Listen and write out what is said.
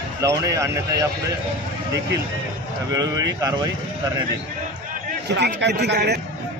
लावणे, अन्यथा यापुढे देखील वेळोवेळी कारवाई करण्यात येईल. किती किती गाड्या?